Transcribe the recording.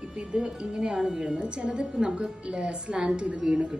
ഇപ്പം ഇത് ഇങ്ങനെയാണ് വീഴുന്നത്. ചിലത് ഇപ്പം നമുക്ക് സ്ലാൻഡ് ചെയ്ത് വീണ് കിട്ടും.